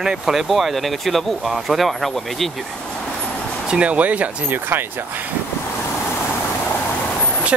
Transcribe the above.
那 Playboy 的那个俱乐部啊，昨天晚上我没进去，今天我也想进去看一下。这。